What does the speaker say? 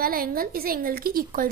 वाला एंगल इस एंगल की इक्वल।